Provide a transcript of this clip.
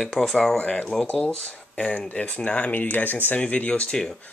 Profile at locals, and if not, I mean, you guys can send me videos too.